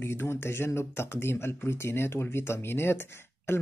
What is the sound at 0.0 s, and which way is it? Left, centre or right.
Speech, left.